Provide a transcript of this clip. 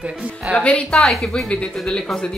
La verità è che voi vedete delle cose.